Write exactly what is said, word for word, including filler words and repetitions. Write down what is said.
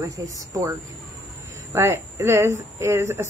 I say spork. But this is a